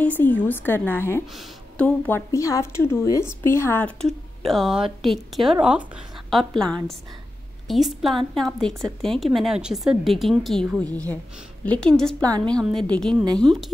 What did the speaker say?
इसे यूज़ करना है तो what we have to do is we have to take care of our plants. इस प्लांट में आप देख सकते हैं कि मैंने अच्छे से डिगिंग की हुई है, लेकिन जिस प्लांट में हमने डिगिंग नहीं की।